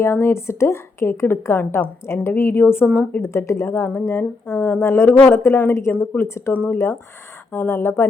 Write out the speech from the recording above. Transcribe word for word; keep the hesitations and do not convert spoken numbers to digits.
ചെയ്യാമെന്ന് വിചാരിച്ചിട്ട് കേക്ക് എടുക്കുകയാണ് കേട്ടോ. എന്റെ വീഡിയോസൊന്നും എടുത്തിട്ടില്ല, കാരണം ഞാൻ നല്ലൊരു കോലത്തിലാണ് ഇരിക്കുന്നത്, കുളിച്ചിട്ടൊന്നുമില്ല, നല്ല പനി.